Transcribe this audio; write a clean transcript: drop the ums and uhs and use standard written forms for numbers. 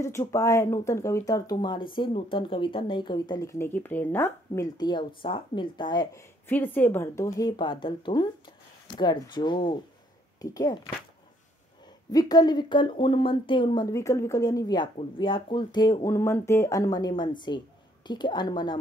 छुपा है नूतन कविता और तुम्हारे से नूतन कविता, नई कविता लिखने की प्रेरणा मिलती है, उत्साह मिलता है। फिर से भर दो हे बादल तुम गरजो। ठीक है। विकल विकल उन्मन थे उन्मन, विकल विकल यानी व्याकुल, व्याकुल थे, उन्मन थे, अनमने मन से। ठीक है, अनमना।